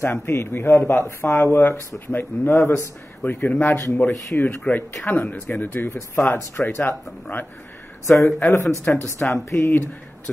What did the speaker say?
Stampede. We heard about the fireworks, which make them nervous. Well, you can imagine what a huge, great cannon is going to do if it's fired straight at them, right? So elephants tend to stampede, to